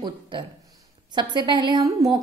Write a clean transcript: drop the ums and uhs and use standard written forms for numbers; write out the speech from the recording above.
उत्तर। सबसे पहले हम।